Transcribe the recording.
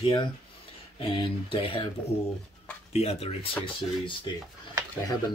Here, and they have all the other accessories there. They have a